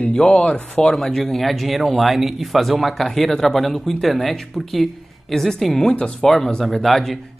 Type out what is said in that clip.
Melhor forma de ganhar dinheiro online e fazer uma carreira trabalhando com internet, porque existem muitas formas, na verdade.